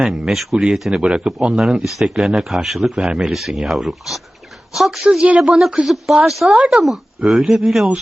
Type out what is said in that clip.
Meşguliyetini bırakıp onların isteklerine karşılık vermelisin yavrum. Haksız yere bana kızıp bağırsalar da mı? Öyle bile olsa.